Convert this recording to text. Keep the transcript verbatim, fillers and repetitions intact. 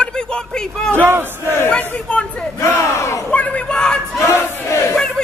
What do we want, people? Justice! When do we want it? Now! What do we want? Justice! When do we